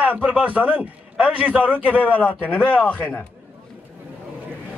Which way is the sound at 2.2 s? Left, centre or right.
Left.